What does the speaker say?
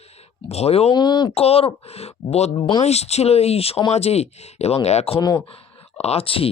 ভয়ঙ্কর বদমাইশ ছিল এই সমাজে এবং এখনও আছে।